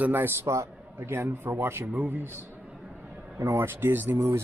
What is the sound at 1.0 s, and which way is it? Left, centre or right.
Speech, right.